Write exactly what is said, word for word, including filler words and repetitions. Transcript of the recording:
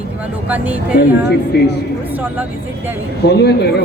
किंवा लोकांनी इथे या फूड स्टॉलला व्हिजिट द्यावी. फॉलो येतोय.